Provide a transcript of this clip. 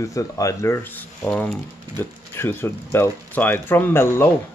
Toothed idlers on the toothed belt side. From Mellow.